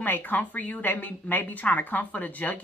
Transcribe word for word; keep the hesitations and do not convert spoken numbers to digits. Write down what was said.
May come for you. They may, may be trying to come for the jugular.